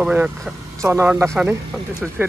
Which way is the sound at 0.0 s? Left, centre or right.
Centre.